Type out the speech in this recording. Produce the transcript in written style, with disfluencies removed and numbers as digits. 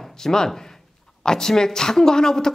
지만 아침에 작은 거 하나부터.